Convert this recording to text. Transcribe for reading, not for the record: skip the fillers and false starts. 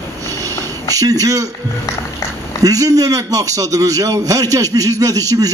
Çünkü üzüm yemek maksadımız ya. Herkes bir hizmet için.